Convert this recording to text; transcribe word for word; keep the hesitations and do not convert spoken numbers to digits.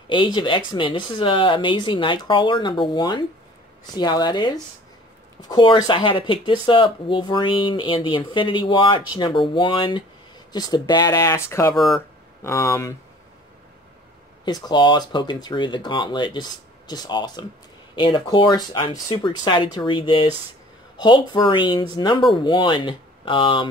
Age of X-Men. This is an Amazing Nightcrawler, number one. See how that is? Of course, I had to pick this up, Wolverine and the Infinity Watch, number one. Just a badass cover. Um, his claws poking through the gauntlet. Just, just awesome. And, of course, I'm super excited to read this. Hulkverine's number one. Um,